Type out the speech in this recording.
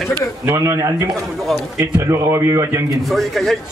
Noon noon e anndi mo. Itta luga o wiya yo janngin.